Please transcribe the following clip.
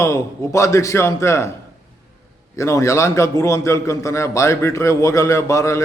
ಉಪಾಧ್ಯಕ್ಷ ಅಂತೆ, ಏನೋ ಅವ್ನು ಯಲಹಂಕ ಗುರು ಅಂತ ಹೇಳ್ಕೊಂತಾನೆ, ಬಾಯಿ ಬಿಟ್ರೆ ಹೋಗಲ್ಲೇ ಬಾರಲ್ಲೇ.